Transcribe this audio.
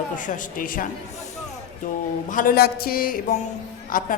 Tarakeswar station. তো ভালো লাগছে এবং আপনার।